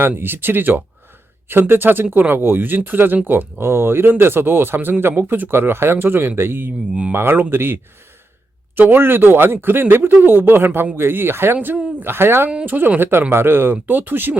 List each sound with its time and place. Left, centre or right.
0.2 s speech: right